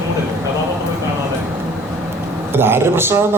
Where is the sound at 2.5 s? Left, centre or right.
Right.